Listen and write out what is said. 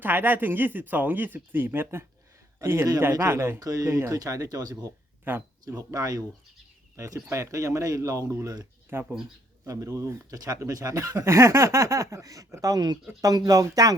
ฉายได้ถึง 22 24 เมตรนะ ที่เห็นใหญ่มากเลย เคย เครื่องใหญ่ เคยใช้ได้จอ 16 ครับ 16 ได้อยู่ แต่ 18 ก็ยังไม่ได้ลองดูเลย ครับผม ไม่รู้จะชัดหรือไม่ชัด ก็ต้องลองจ้าง